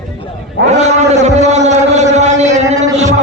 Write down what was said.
మూడో రౌండ్ 900 అడుగుల దూరాన్ని 2 నిమిషముల.